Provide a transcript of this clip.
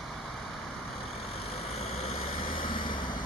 (no speech)